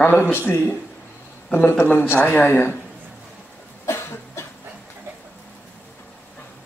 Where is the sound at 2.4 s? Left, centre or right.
Left.